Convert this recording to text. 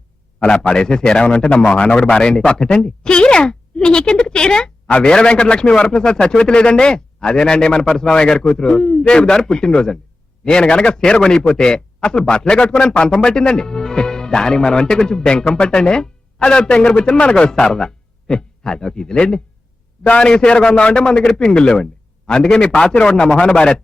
అలా పడేసే చీర ఏమైనా ఉంటే నా మొహాన్ని ఒకటి బారేయండి. ఒక్కటండి. చీర? నీకెందుకు చీర? ఆ వీర వెంకటలక్ష్మి వరప్రసాద్ సత్యవతి లేదండి, అదేనండి మన పరశురామయ్య గారి కూతురు. రేపు దాని పుట్టినరోజు అండి. నేను గనక చీర కొనిపోతే అసలు బట్టలే కట్టుకున్నాను పంతం పట్టిందండి. దానికి మనం అంటే కొంచెం బెంకం పట్టండి, అదో తెంగర పుచ్చిన మనకు సరదా, అదొక ఇదిలేండి. దానికి చీర కొందామంటే మన దగ్గర పింగులు లేవండి. అందుకే మీ పాత చీర ఒకటి నా మొహాన్ని బారేస్తాను.